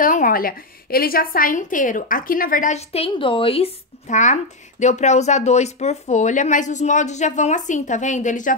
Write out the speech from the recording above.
Então, olha, ele já sai inteiro. Aqui, na verdade, tem dois, tá? Deu pra usar dois por folha, mas os moldes já vão assim, tá vendo? Eles já